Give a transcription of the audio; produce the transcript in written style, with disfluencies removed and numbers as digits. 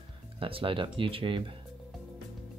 Let's load up YouTube.